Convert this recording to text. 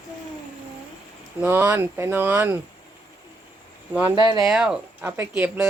นอนไปนอน นอนได้แล้ว เอาไปเก็บเลย